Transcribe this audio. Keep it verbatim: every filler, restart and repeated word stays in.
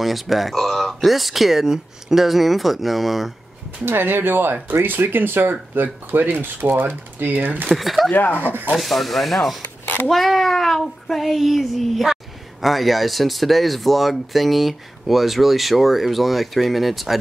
Us back. Hello. This kid doesn't even flip no more. And neither do I. Reese, we can start the quitting squad D M. Yeah, I'll start it right now. Wow, crazy. Alright guys, since today's vlog thingy was really short, it was only like three minutes, I